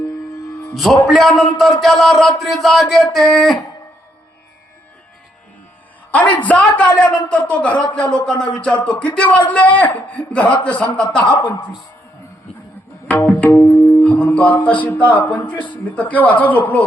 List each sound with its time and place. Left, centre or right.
0.7 s speech: centre
6.1 s a woman's voice: left
7.7 s speech: left
7.9 s a man's voice: centre
11.3 s speech: left
13.5 s music: left
14.0 s music: left
14.6 s a man's voice: left